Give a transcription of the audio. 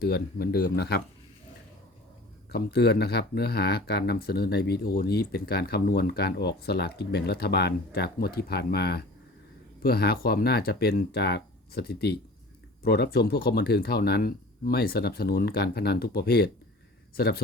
ตือนเหมือนเดิมนะครับ คำเตือนนะครับ เนื้อหาการนำเสนอในวิดีโอนี้เป็นการคำนวณการออกสลากกินแบ่งรัฐบาลจากงวดที่ผ่านมา เพื่อหาความน่าจะเป็นจากสถิติ โปรดรับชมเพื่อความบันเทิงเท่านั้น ไม่สนับสนุนการพนันทุกประเภท สนับส